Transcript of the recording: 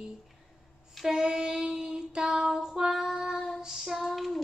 飞到花香。